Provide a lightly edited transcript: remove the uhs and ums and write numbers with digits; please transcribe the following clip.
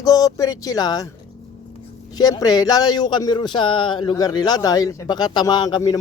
Nag-ooperate sila, siyempre, lalayo kami ron sa lugar nila dahil baka tamaan kami ng